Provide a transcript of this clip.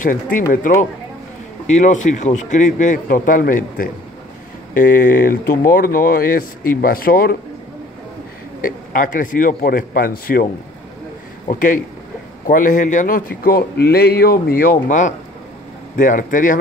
Centímetro y lo circunscribe totalmente. El tumor no es invasor, ha crecido por expansión. ¿Ok? ¿Cuál es el diagnóstico? Leiomioma de arterias.